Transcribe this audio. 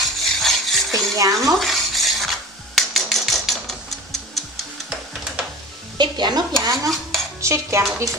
Spegniamo e piano piano cerchiamo di